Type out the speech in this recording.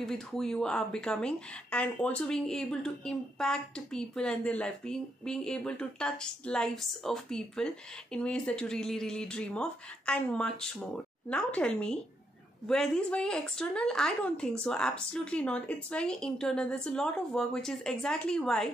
With who you are becoming, and also being able to impact people and their life, being able to touch lives of people in ways that you really, really dream of, and much more. Now tell me, were these very external? I don't think so. Absolutely not. It's very internal. There's a lot of work, which is exactly why